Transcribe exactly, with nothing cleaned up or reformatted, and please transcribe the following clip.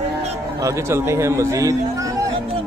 आगे चलते हैं मज़ीद।